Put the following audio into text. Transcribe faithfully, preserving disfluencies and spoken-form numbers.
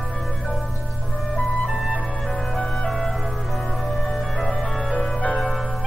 (no speech)